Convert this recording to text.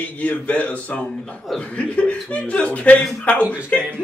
8-year vet or something. Nas really like 2 years He just older. came out. He just came.